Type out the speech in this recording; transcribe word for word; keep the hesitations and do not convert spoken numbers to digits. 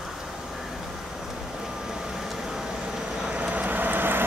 (no speech)